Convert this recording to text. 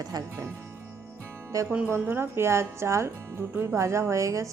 থাকবেন। দেখুন বন্ধুরা, পেঁয়াজ চাল দুটোই ভাজা হয়ে গেছে।